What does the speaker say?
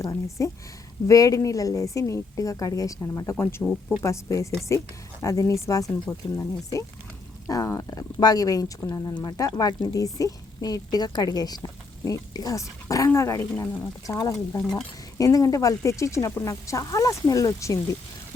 అనేసి వేడి నీళ్ళలో వేసి నీట్గా కడిగేసిన అనమాట. కొంచెం ఉప్పు పసుపు వేసేసి అది నిశ్వాసన పోతుందనేసి బాగా వేయించుకున్నాను అనమాట. వాటిని తీసి నీట్గా కడిగేసిన, నీట్గా శుభ్రంగా కడిగినాను అనమాట, చాలా శుభ్రంగా. ఎందుకంటే వాళ్ళు తెచ్చిచ్చినప్పుడు నాకు చాలా స్మెల్ వచ్చింది.